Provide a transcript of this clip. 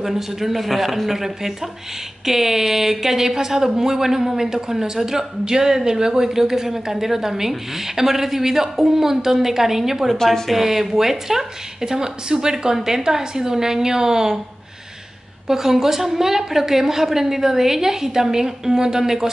Que nosotros nos respecta, que hayáis pasado muy buenos momentos con nosotros. Yo desde luego, y creo que FM Cantero también, hemos recibido un montón de cariño por parte vuestra. Estamos súper contentos, ha sido un año pues con cosas malas, pero que hemos aprendido de ellas y también un montón de cosas.